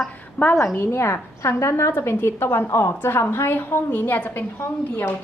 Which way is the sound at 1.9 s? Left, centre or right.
Left.